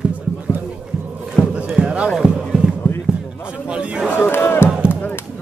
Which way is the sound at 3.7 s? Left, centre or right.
Centre.